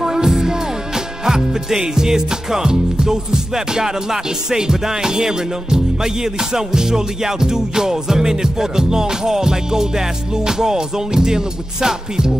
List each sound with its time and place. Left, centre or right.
0.0 s music: centre